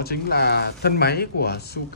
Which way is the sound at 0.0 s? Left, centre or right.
Left.